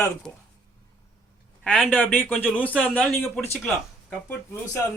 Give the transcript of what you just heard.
இருக்கும். ஹேண்ட் அப்படியே கொஞ்சம் லூஸாக இருந்தாலும் நீங்கள் பிடிச்சிக்கலாம். கப்பு லூஸாக.